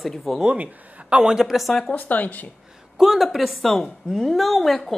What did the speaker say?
De volume, aonde a pressão é constante. Quando a pressão não é